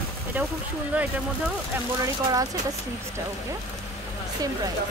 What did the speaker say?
এটাও খুব সুন্দর, এটার মধ্যেও এমব্রয়ডারি করা আছে। এটা স্লিভসটা, ওকে, সেম প্রাইস।